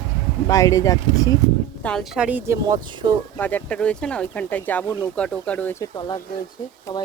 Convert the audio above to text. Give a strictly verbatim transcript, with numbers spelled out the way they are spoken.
বাইরে যাচ্ছি। তালসারি যে মৎস্য বাজারটা রয়েছে না, ওইখানটায় যাবো। নৌকা টোকা রয়েছে, ট্রলার রয়েছে, সবাই।